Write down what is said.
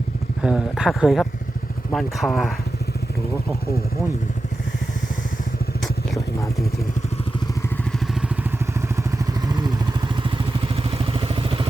ท่าเคยครับ บ้านคาดูว่าโอ้โห สวยงามจริงๆ